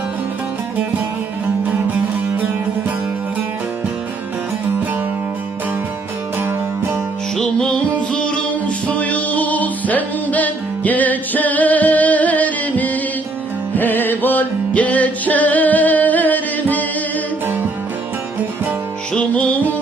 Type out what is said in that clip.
Şu Munzur'un suyu senden geçer mi? Heval geçer mi? Şu.